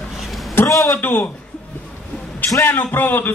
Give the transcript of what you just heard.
Проводу, члену проводу.